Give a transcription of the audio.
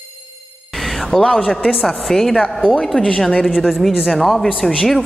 Olá, hoje é terça-feira, 8 de janeiro de 2019, o seu giro